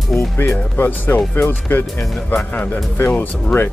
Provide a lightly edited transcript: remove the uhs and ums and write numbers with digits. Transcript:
Albeit, but still feels good in the hand and feels rich.